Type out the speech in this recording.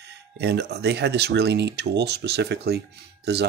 And they had this really neat tool specifically designed.